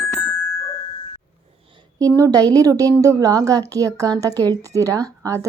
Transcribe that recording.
ಇನ್ನು daily ರುಟೀನ್ದು vlog ಹಾಕಿ ಅಕ್ಕ ಅಂತ ಕೇಳ್ತಿದ್ದೀರಾ.